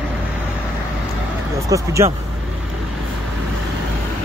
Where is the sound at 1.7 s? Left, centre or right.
Right.